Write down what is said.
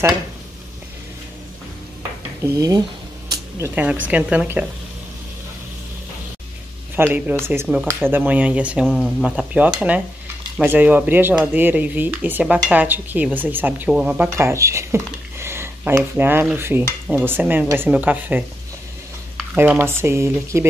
Sabe? E já tem água esquentando aqui, ó. Falei pra vocês que o meu café da manhã ia ser uma tapioca, né? Mas aí eu abri a geladeira e vi esse abacate aqui. Vocês sabem que eu amo abacate. Aí eu falei, ah, meu filho, é você mesmo que vai ser meu café. Aí eu amassei ele aqui.